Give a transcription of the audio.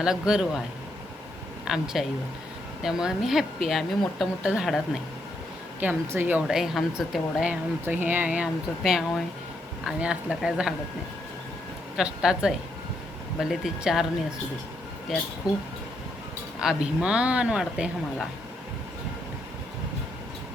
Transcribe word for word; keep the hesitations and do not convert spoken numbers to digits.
मला गर्व आहे आमच्या आईवर, त्यामुळे आम्ही हॅप्पी आहे. आम्ही मोठं मोठं झाडत नाही की आमचं एवढं आहे, आमचं तेवढं आहे, आमचं हे आहे, आमचं ते आहे. आम्ही असलं काय झाडत नाही. कष्टाचं आहे, भले ते चारने असू दे, त्यात खूप अभिमान वाटते आम्हाला.